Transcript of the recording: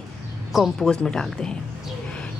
Compost में डालते हैं।